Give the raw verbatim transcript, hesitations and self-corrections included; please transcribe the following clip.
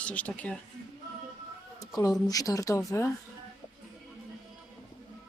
Też takie kolor musztardowy.